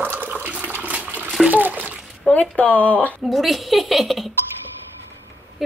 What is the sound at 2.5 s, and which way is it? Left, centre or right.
Speech, left.